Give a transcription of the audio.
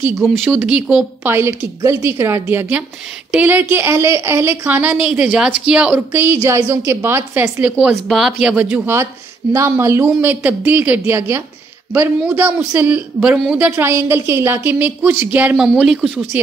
की गुमशुदगी को पायलट की गलती करार दिया गया। टेलर के अहले खाना ने एहतजाज किया और कई जायज़ों के बाद फैसले को असबाब या वजूहात नामालूम में तब्दील कर दिया गया। बरमूदा ट्रायंगल के इलाके में कुछ गैर मामूली।